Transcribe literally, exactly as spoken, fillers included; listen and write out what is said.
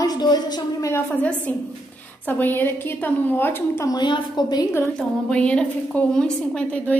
Nós dois achamos melhor fazer assim. Essa banheira aqui tá num ótimo tamanho, ela ficou bem grande. Então, a banheira ficou um e cinquenta e dois.